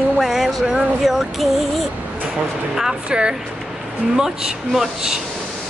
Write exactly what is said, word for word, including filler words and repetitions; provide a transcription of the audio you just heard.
Wet and yucky. After much, much.